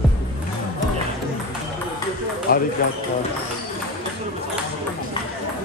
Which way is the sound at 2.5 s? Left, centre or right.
Left.